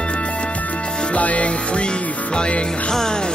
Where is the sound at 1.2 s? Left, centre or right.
Left.